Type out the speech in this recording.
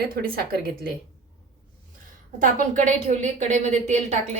थोडी साखर घेतली. आता आपण कढई ठेवली, कढईमध्ये तेल टाकले.